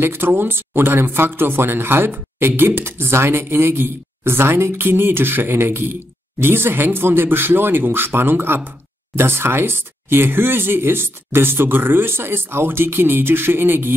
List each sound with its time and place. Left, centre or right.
0.0 s speech: right